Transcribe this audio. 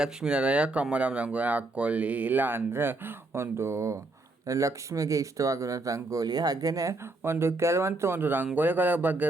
ಲಕ್ಷ್ಮೀ ಕಮಲ ರಂಗೋಲಿ ಹಾಕ್ಕೊಳ್ಳಿ, ಇಲ್ಲ ಅಂದರೆ ಒಂದು ಲಕ್ಷ್ಮಿಗೆ ಇಷ್ಟವಾಗಿರೋ ರಂಗೋಲಿ. ಹಾಗೆಯೇ ಒಂದು ಕೆಲವೊಂದು ರಂಗೋಲಿಗಳ ಬಗ್ಗೆ.